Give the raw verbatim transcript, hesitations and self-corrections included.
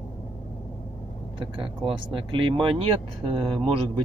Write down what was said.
Такая классная. Клейма нет. Может быть.